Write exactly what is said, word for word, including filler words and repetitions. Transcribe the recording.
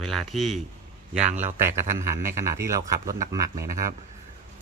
เวลาที่ยางเราแตกกระทันหันในขณะที่เราขับรถหนักๆเนี่ยนะครับ